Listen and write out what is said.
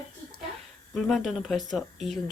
물만두는 벌써 익은.